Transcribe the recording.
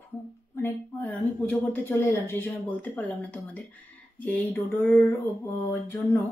মানে আমি পুজো করতে চলে এলাম, সেই সময় বলতে পারলাম না তোমাদের যে এই ডোডোর জন্য।